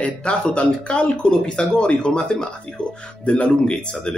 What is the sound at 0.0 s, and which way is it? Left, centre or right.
Speech, left.